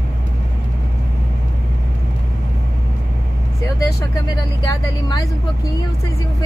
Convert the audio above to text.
Se eu deixo a câmera ligada ali mais um pouquinho, vocês iam ver.